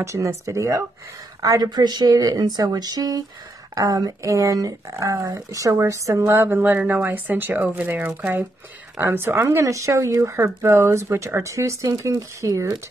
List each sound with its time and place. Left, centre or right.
0.0 s speech: right
1.4 s speech: right
2.1 s speech: right
6.3 s speech: right
8.9 s speech: right